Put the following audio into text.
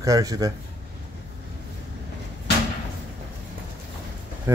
Karşıda.